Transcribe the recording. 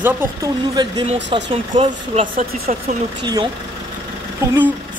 Nous apportons une nouvelle démonstration de preuve sur la satisfaction de nos clients. Pour nous,